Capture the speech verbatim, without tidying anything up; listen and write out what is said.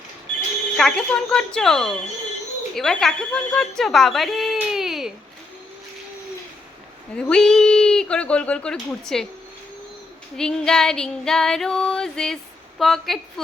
কাকে ফোন করছো এবার? কাকে ফোন করছো? বাবারে, হুই করে গোল গোল করে ঘুরছে। Ringa ringa roses, pocket.